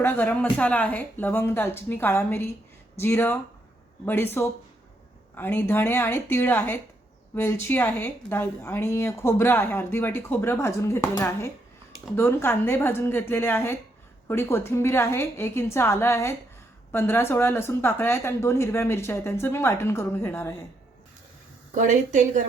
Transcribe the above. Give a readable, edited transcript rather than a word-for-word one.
थोडा गरम मसाला आहे, लवंग, दालचिनी, काळा मिरी, जिरं, बडीसोप आणि धणे आणि तीळ आहेत, वेलची आहे, दाल आणि खोबरं आहे. अर्धी वाटी खोबरं भाजून घेतलेलं आहे. 2 कांदे भाजून घेतलेले आहेत, थोडी कोथिंबीर आहे, 1 इंच आलं आहेत, 15-16 लसूण पाकळ्या आहेत आणि 2 हिरव्या मिरच्या आहेत. त्यांचं मी वाटण करून घेणार आहे. कढईत तेल गरम.